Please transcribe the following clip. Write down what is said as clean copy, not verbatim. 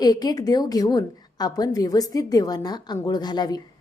एक एक देव घेऊन आपण व्यवस्थित देवांना आंघोळ घालावी.